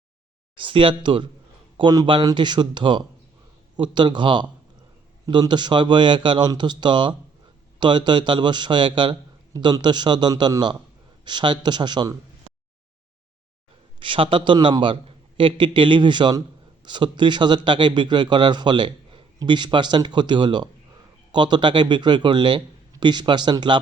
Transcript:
76, কোন বানানটি শুদ্ধ? উত্তর ঘ, দন্ত শয় বয় একার অন্তস্থ তয় তয় তালবস্বয় একার দন্তস্ব দন্তন্য, স্বায়ত্তশাসন। 77 নাম্বার, একটি টেলিভিশন 36,000 টাকায় বিক্রয় করার ফলে 20% ক্ষতি হলো। কত টাকায় বিক্রয় করলে 20% লাভ?